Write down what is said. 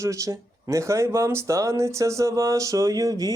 Нехай вам станеться за вашою вірою.